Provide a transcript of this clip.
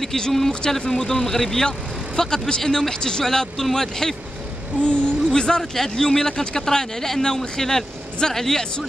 اللي كيجيو من مختلف المدن المغربية فقط باش انهم يحتجوا على هذا الظلم وهذا الحيف. ووزارة العدل اليوم الا كانت كتراهن على انه من خلال زرع اليأس.